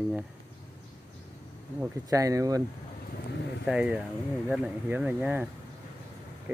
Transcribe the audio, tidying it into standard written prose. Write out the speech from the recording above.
Một cái chay này luôn. Cái chay ở đất này hiếm rồi nha.